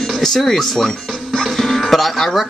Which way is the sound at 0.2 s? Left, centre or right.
Centre.